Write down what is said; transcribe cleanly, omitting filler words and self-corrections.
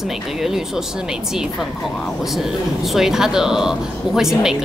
每个月，例如说是每季分红啊，或是所以它的不会是每个。